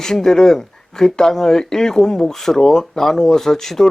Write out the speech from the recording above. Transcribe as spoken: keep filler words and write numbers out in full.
당신들은 그 땅을 일곱 몫으로 나누어서 지도를